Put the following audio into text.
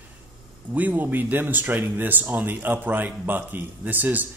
We will be demonstrating this on the upright Bucky. This is